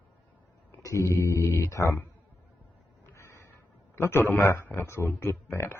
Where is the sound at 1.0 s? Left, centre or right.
Left.